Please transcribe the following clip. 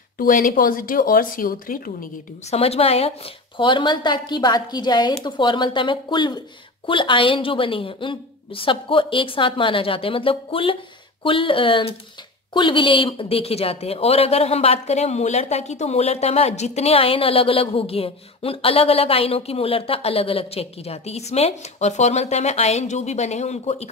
2Na positive और CO3 2 negative. समझ में आया? फॉर्मलता की बात की जाए तो फॉर्मलता में कुल आयन जो बने हैं उन सबको एक साथ माना जाता है, मतलब कुल विलेय देखे जाते हैं। और अगर हम बात करें मोलरता की, तो मोलरता में जितने आयन अलग अलग हो गए हैं उन अलग अलग आयनों की मोलरता अलग अलग चेक की जाती है इसमें। और फॉर्मलता में आयन जो भी बने हैं उनको।